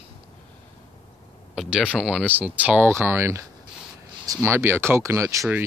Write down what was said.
A different one. It's a little tall kind. This might be a coconut tree.